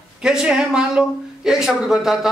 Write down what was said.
कैसे है? मान लो एक शब्द बताता।